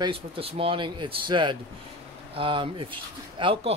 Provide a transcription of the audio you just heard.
Facebook this morning, it said, if alcohol.